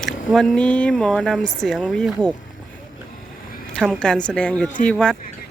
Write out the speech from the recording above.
วันนี้หมอลำเสียงวิหก ทำการแสดงอยู่ที่วัด